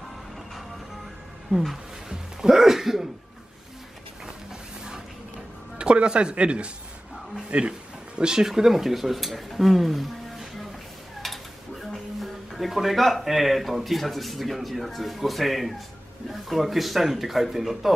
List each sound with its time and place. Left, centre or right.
1.7 s speech: centre
5.8 s speech: right
8.2 s speech: centre
11.2 s a sound: centre
11.9 s speech: centre